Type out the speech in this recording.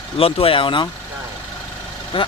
ล่นถ้วยเอาเนาะ ใช่